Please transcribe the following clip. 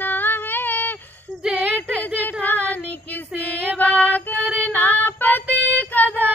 है। जेठ जेठानी की सेवा करना पति का।